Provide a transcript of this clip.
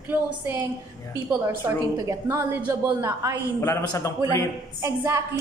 Closing. People are starting to get knowledgeable na ay, hindi, Wala na masyadong print. Exactly.